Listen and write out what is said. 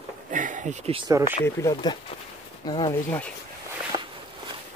Egy kis szaros épület, de nem elég nagy.